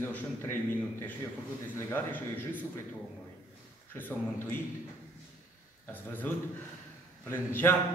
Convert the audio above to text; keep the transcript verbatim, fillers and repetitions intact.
Și în trei minute și i-a făcut dezlegare și i-a ieșit sufletul omului. Și s-a mântuit. Ați văzut? Plângea.